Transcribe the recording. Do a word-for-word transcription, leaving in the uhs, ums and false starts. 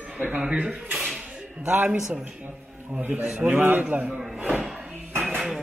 भाइ, खाना ठिक छ? दामी छ भाइ। हजुर भाइ, धन्यवाद। सोलिड लाग्यो।